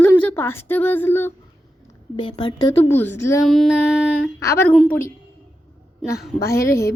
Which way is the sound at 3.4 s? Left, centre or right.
Centre.